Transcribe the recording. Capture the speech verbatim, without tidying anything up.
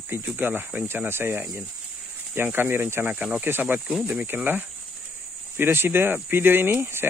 Juga lah rencana saya ingin yang kami rencanakan. Oke sahabatku, demikianlah video video ini saya.